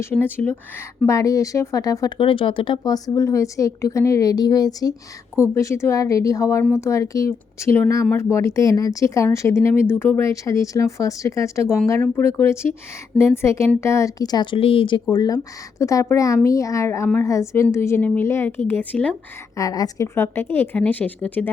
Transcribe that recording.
ছিল। বাড়ি এসে ফটাফট করে যতটা পসিবল হয়েছে একটুখানি রেডি হয়েছি। খুব বেশি তো আর রেডি হওয়ার মতো আর কি ছিল না আমার বডিতে এনার্জি, কারণ সেদিন আমি দুটো ব্রাইড সাজিয়েছিলাম। ফার্স্টের কাজটা গঙ্গারামপুরে করেছি, দেন সেকেন্ডটা আর কি চাঁচলেই এই যে করলাম। তো তারপরে আমি আর আমার হাজব্যান্ড দুইজনে মিলে আর কি গেছিলাম। আর আজকের ভ্লগটাকে এখানে শেষ করছি।